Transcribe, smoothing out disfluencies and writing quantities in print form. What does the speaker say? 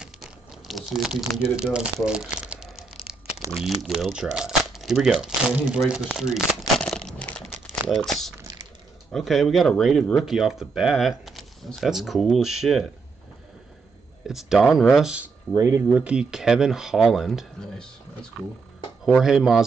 We'll see if he can get it done, folks. We will try. Here we go. Can he break the streak? Let's. Okay, we got a rated rookie off the bat. That's cool as shit. It's Donruss rated rookie Kevin Holland. Nice. That's cool. Jorge.